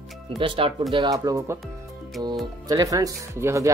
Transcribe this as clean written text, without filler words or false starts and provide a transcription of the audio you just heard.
Best output देगा आप लोगों को। तो चलिए फ्रेंड्स, ये हो गया।